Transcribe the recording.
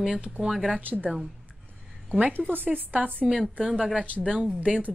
Com a gratidão. Como é que você está cimentando a gratidão dentro